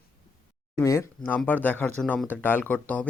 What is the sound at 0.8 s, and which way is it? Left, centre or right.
Speech, centre.